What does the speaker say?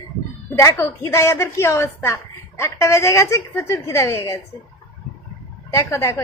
দেখো খিদায় এদের কি অবস্থা, একটা বেজে গেছে, প্রচুর খিদা পেয়ে গেছে। দেখো দেখো।